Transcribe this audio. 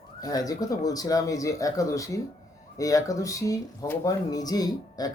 হ্যাঁ, যে কথা বলছিলাম, এই যে একাদশী, এই একাদশী ভগবান নিজেই।